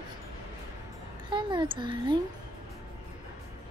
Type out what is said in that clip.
Hello, darling.